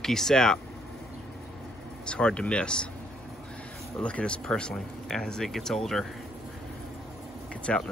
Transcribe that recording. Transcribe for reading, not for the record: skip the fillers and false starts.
Sap. It's hard to miss. But look at this purslane as it gets older. Gets out in the